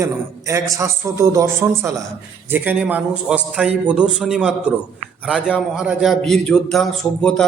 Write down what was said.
যেন এক শাশ্বত দর্শনশালা, যেখানে মানুষ অস্থায়ী প্রদর্শনী মাত্র। রাজা মহারাজা, বীর যোদ্ধা, সভ্যতা।